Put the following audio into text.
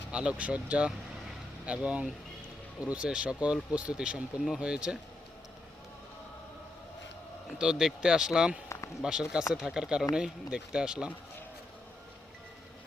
আলোকসজ্জা এবং উরুসের সকল প্রস্তুতি সম্পূর্ণ হয়েছে। তো দেখতে আসলাম, বাসার কাছে থাকার কারণেই দেখতে আসলাম।